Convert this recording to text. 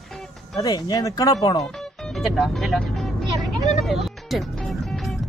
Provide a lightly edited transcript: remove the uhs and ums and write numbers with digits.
അതെ, ഞാൻ നിക്കണോ പോണോ? ഇല്ലല്ലോ.